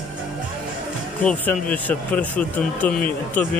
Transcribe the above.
Klub sendviča, pršutom, to bi.